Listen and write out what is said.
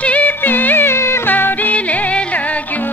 टिपी मौरीले लग्यो।